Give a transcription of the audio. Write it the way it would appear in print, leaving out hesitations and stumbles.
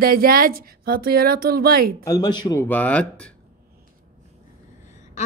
الدجاج، فطيرة البيض. المشروبات.